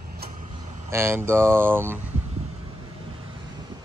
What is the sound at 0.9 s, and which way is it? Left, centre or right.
Speech, centre.